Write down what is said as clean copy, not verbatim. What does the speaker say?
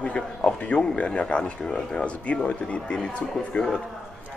Nicht, auch die Jungen werden ja gar nicht gehört. Ja. Also die Leute, denen die Zukunft gehört.